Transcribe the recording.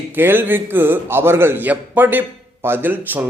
கேள்விக்கு அவர்கள் எப்படி பதில் சொன்னார்கள்?